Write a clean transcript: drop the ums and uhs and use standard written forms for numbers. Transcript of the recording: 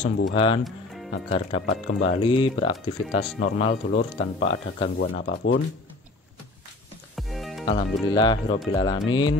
Kesembuhan agar dapat kembali beraktivitas normal dulur tanpa ada gangguan apapun. Alhamdulillahirobbilalamin.